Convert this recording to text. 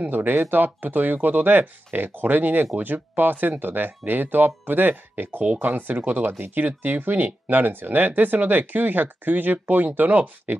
レートアップということで、これにね、50%ね、レートアップで交換することができるっていう風になるんですよね。ですので、990ポイントの